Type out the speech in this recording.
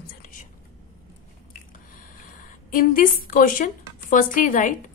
In this question, firstly write